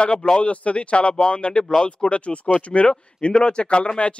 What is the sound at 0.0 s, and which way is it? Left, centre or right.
Speech, left.